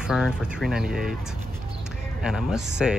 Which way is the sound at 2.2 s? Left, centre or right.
Centre.